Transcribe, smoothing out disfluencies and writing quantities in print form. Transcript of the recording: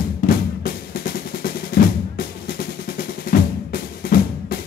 (no speech)